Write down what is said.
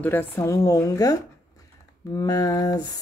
Duração longa, mas